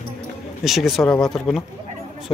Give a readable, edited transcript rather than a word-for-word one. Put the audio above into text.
Neshege sorap atır bunı?